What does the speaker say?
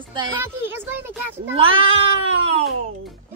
Cocky is going to catch. Wow.